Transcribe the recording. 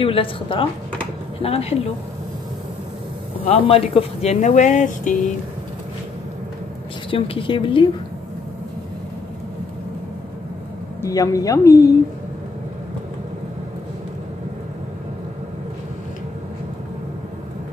ولات خضراء، حنا غنحلو وها هما les gaufres ديالنا واجدين. شفتيهم كي كيوليو yummy yummy.